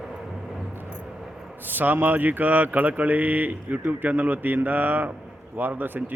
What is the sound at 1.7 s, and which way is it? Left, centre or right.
Speech, right.